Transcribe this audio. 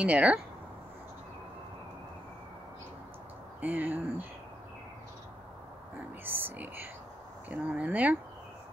Knitter. And let me see, get on in there.